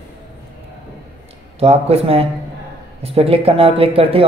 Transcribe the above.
तो आपको इसमें इस पर क्लिक करना है और क्लिक करते ही।